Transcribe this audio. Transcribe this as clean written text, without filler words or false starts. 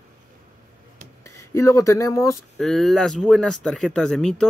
Y luego tenemos las buenas tarjetas de mitos.